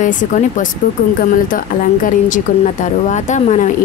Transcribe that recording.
వేసుకొని పసుపు కుంకుమలతో అలంకరించుకున్న తరువాత మనం.